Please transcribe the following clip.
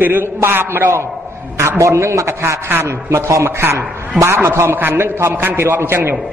ពីរឿងបាបម្ដង។ អាបុណ្យហ្នឹងមកកថាខណ្ឌ មកធម្មខណ្ឌ បាបមកធម្មខណ្ឌហ្នឹង ធម្មខណ្ឌគេរាប់អញ្ចឹងញោម។